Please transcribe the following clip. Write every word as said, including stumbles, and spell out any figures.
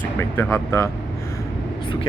Gözükmekte. Hatta su.